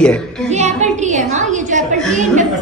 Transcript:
है। ये Apple tree है। हाँ, ये जो एप्पल ट्री है, इनमें।